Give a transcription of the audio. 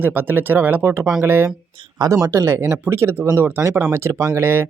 10 லட்ச ரூபா விலை போட்டிருப்பாங்களே. அது மட்டும் இல்லை, என்னை பிடிக்கிறதுக்கு வந்து ஒரு தனிப்படம் அமைச்சிருப்பாங்களே.